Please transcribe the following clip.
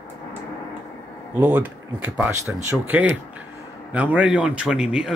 Load and capacitance, okay. Now I'm already on 20 meters.